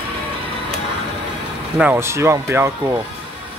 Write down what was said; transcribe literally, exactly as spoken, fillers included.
那我希望不要过。